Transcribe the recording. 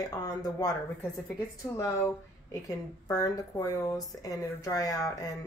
On the water, because if it gets too low, it can burn the coils and it'll dry out and